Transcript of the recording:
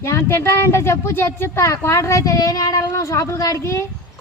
ఏమైనా తింటానంటే చెప్పు, చర్చిస్తా. క్వార్టర్ అయితే ఏం ఆడాలను షాపుల కాడికి.